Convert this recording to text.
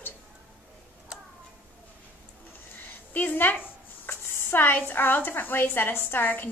These next slides are all different ways that a star can